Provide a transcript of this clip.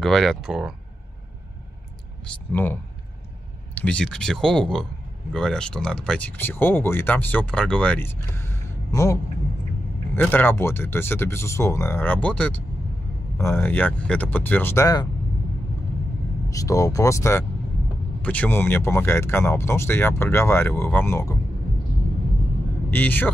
Говорят про, ну, визит к психологу, говорят, что надо пойти к психологу и там все проговорить. Ну, это работает, то есть это, безусловно, работает. Я это подтверждаю, что просто почему мне помогает канал, потому что я проговариваю во многом. И еще